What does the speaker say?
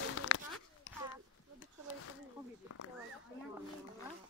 Tak. No to trzeba jej powiedzieć, że chciała.